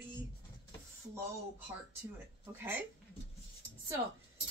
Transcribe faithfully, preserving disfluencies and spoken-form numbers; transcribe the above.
Flow part to it, okay? So.